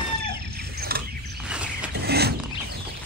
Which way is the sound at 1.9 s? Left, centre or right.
Right.